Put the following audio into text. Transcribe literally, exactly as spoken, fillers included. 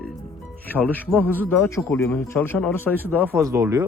Çalışma hızı daha çok oluyor. Mesela çalışan arı sayısı daha fazla oluyor.